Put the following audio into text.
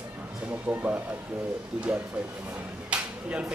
Sama combat ak Tidiane Faye. Tidiane.